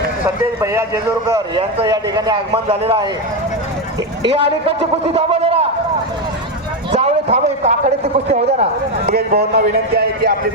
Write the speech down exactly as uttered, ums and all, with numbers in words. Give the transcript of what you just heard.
संदेश भैया जेजूरकर यांचं या ठिकाणी आगमन झालेलं आहे. ही अलीकडची कुस्ती थांबा जरा. जावळे थांबा, काकडीतली कुस्ती होऊ द्या ना. योगेश भाऊंना विनंती आहे की आपली.